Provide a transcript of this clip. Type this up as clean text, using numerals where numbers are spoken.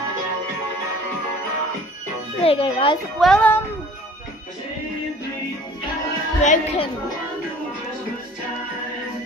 There you go, guys. Well, broken.